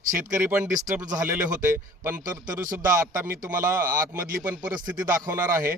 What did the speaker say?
शेतकरी पण डिस्टर्ब झालेले होते, पण तरीसुद्धा आता मी तुम्हाला आतमधली पण परिस्थिती दाखवणार आहे.